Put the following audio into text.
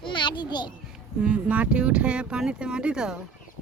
মাটি দেই। মাটি উঠাইয়া পানিতে মাটি দাও।